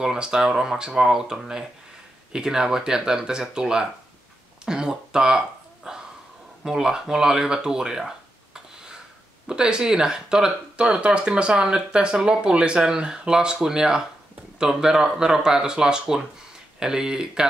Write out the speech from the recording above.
300 euroa maksava auton, niin ikinä ei voi tietää, mitä sieltä tulee. Mutta mulla oli hyvä tuuri. Mutta ei siinä. Toivottavasti mä saan nyt tässä lopullisen laskun ja tuon veropäätöslaskun. Eli.